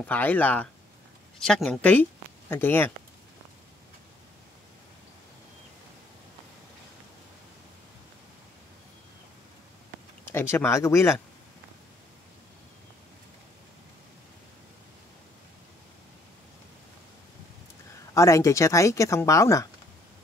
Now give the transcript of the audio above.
Phải là xác nhận ký anh chị nghe. Em sẽ mở cái ví lên. Ở đây anh chị sẽ thấy cái thông báo nè.